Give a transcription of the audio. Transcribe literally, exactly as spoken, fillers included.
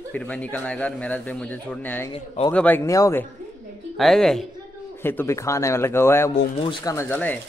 फिर भाई निकलना है घर, मेरा भाई मुझे छोड़ने आएंगे। आओगे बाइक नहीं आओगे? आएंगे? ये तो भी खाने में लगा हुआ है, वो मुँह उसका ना जले।